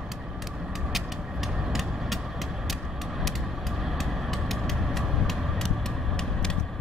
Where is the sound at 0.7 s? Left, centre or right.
Centre.